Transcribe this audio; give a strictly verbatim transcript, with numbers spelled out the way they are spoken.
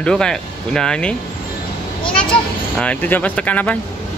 Kayak, nah ini. Ini aja. Nah, itu coba tekan apa?